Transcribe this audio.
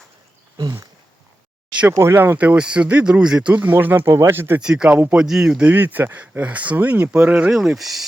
Що поглянути ось сюди, друзі, тут можна побачити цікаву подію. Дивіться, свині перерили.